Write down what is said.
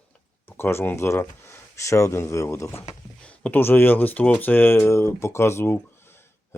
Покажу вам зараз ще один виводок. Ну, то вже я глистував, це я показував.